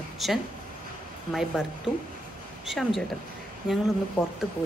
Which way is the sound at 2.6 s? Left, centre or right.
Centre.